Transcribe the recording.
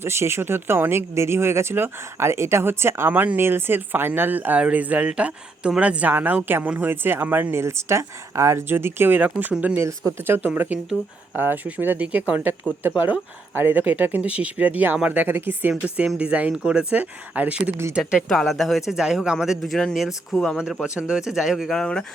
শেষ হতে হতে অনেক দেরি হয়ে গেছিলো। আর এটা হচ্ছে আমার নেলসের ফাইনাল রেজাল্টটা। তোমরা জানাও কেমন হয়েছে আমার নেলসটা। আর যদি কেউ এরকম সুন্দর নেলস করতে চাও, তোমরা কিন্তু সুস্মিতা দিকে কন্ট্যাক্ট করতে পারো। আর এই দেখো, এটা কিন্তু শিশপিরা দিয়ে আমার দেখা দেখি same to same design করেছে, আর শুধু গ্লিটারটা একটু আলাদা হয়েছে। যাই হোক, আমাদের দুজনের নেলস খুব আমাদের পছন্দ হয়েছে। যাই হোক, এখানে আমরা।